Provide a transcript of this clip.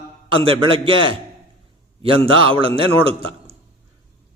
ಅಂದೆ ಬೆಳಗ್ಗೆ ಎಂದ ಅವಳನ್ನೇ ನೋಡುತ್ತಾ.